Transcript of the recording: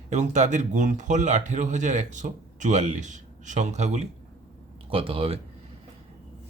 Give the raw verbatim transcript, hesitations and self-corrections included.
এবং তাদের গুণফল আঠেরো হাজার একশো চুয়াল্লিশ, সংখ্যাগুলি কত হবে?